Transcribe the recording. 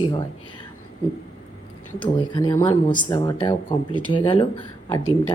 হয়। তো এখানে আমার মশলা বাটাও কমপ্লিট হয়ে গেল আর ডিমটা।